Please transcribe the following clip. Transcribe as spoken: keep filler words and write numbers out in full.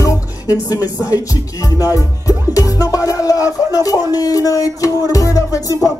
Look, him see me side chicken night. Nobody laugh and no funny night. You the brother vex him pop.